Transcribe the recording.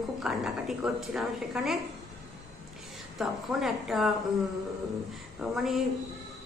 খুব কান্নাকাটি করছিলাম সেখানে। তখন একটা মানে।